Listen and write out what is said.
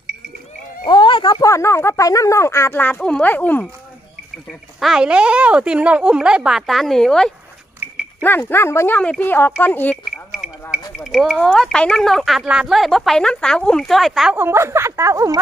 โอ้ย เขาพ้อน้องเขาไปนำน้องอาดลาด อุ้มเอ้ยอุ้ม ตายแล้ว ถิ่มน้องอุ้มเลยบาดตานี่ โอ้ย นั่น นั่น บ่ยอมให้พี่ออกก่อนอีก โอ้ย ไปนำน้องอาดลาดเลย บ่ไปนำสาวอุ้มจ้อย สาวอุ้ม สาวอุ้ม